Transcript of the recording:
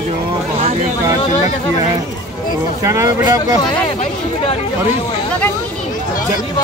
जो महादेव का तिलक किया है, तो क्या नाम है बेटा आपका?